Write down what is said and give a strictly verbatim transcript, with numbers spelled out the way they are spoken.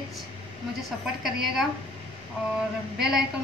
मुझे सपोर्ट करिएगा और बेल आइकन।